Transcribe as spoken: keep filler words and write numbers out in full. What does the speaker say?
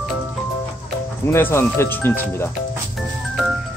국내산 배추김치입니다.